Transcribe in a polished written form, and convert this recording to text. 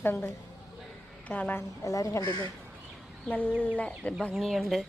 ഉണ്ട് കാണാൻ. എല്ലാവരും കണ്ടില്ലേ, നല്ല ഭംഗിയുണ്ട്.